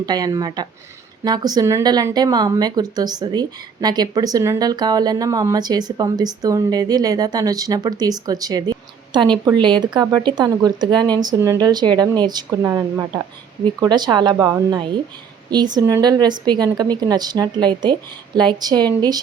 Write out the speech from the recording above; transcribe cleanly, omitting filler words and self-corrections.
ఉంటాయి అన్నమాట. నాకు సున్నుండలు అంటే మా అమ్మే గుర్తొస్తుంది. నాకు ఎప్పుడు సున్నుండలు కావాలన్నా మా అమ్మ చేసి పంపిస్తూ ఉండేది, లేదా తను వచ్చినప్పుడు తీసుకొచ్చేది. తను ఇప్పుడు లేదు కాబట్టి తను గుర్తుగా నేను సున్నుండలు చేయడం నేర్చుకున్నాను అనమాట. ఇవి కూడా చాలా బాగున్నాయి. ఈ సున్నుండల రెసిపీ కనుక మీకు నచ్చినట్లయితే లైక్ చేయండి.